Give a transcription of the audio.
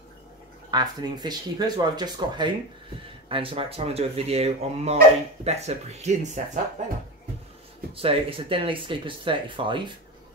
Afternoon, fish keepers. Well, I've just got home and it's about time to do a video on my betta breeding setup, Bella. So it's a Dennerle Scapus 35.